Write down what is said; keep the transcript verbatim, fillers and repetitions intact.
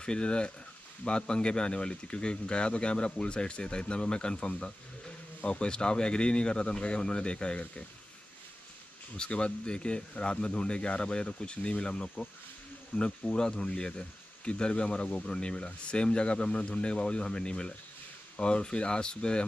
फिर बात पंगे पे आने वाली थी, क्योंकि गया तो camera pool side से था, इतना में मैं कंफर्म था, और कोई स्टाफ एग्री नहीं कर रहा था उनका कि उन्होंने देखा है करके। उसके बाद देखे रात में ढूंढे ग्यारह बजे तो कुछ नहीं मिला हम लोग को। हमने पूरा ढूंढ लिए थे, किधर भी हमारा गोप्रो नहीं मिला। सेम जगह पे हमने ढूंढने के बावजूद हमें नहीं मिला। और फिर आज सुबह।